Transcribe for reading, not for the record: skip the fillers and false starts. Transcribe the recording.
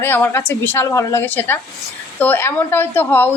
আমার কাছে বিশাল ভালো লাগে সেটা। তো এমনটা হয়তো হওয়া।